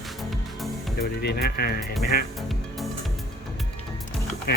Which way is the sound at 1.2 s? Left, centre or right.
Left.